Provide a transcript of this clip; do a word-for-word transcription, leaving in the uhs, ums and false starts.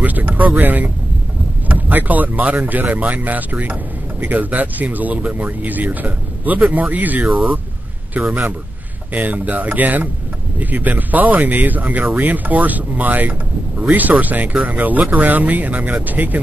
Linguistic programming. I call it modern Jedi Mind Mastery because that seems a little bit more easier to, a little bit more easier to remember. And uh, again, if you've been following these, I'm gonna reinforce my resource anchor. I'm gonna look around me and I'm gonna take in